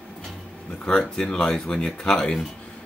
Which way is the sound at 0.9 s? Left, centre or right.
Centre.